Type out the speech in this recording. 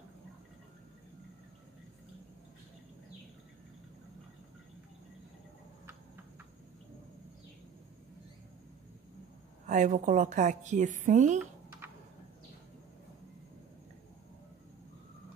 Aí, eu vou colocar aqui assim.